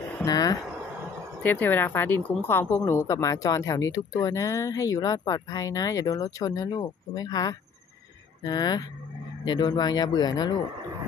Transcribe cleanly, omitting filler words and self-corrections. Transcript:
นะ เทพเทวดาฟ้าดินคุ้มครองพวกหนูกับหมาจรแถวนี้ทุกตัวนะ ให้อยู่รอดปลอดภัยนะ อย่าโดนรถชนนะลูกรู้ไหมคะ นะ อย่าโดนวางยาเบื่อนะลูก